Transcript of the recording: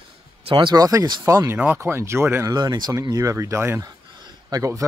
times, but I think it's fun, you know, I quite enjoyed it and learning something new every day, and I got